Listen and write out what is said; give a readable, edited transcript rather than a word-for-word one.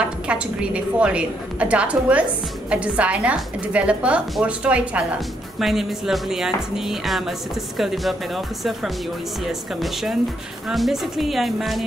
Category they fall in. A data whiz, a designer, a developer, or storyteller. My name is Lovely Anthony. I'm a Statistical Development Officer from the OECS Commission. Basically, I manage